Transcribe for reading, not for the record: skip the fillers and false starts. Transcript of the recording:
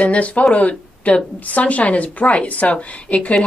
In this photo, the sunshine is bright, so it could